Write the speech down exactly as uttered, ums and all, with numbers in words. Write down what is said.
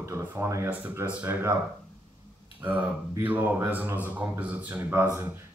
Telefona jeste pre svega bilo vezano za kompenzacioni bazen.